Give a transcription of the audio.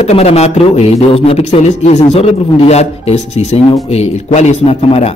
Cámara macro de 2 megapíxeles y el sensor de profundidad es diseño, el cual es una cámara.